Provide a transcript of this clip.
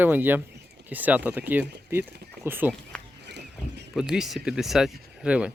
Гривень є кисята такі під косу. По 250 гривень.